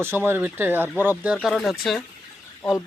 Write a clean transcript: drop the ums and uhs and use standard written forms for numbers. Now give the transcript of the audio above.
সময়ের ভিতরে। আর বরফ দেওয়ার কারণে হচ্ছে অল্প।